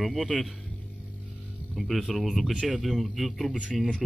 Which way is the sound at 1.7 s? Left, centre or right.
Centre.